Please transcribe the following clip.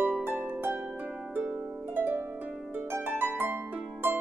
(no speech)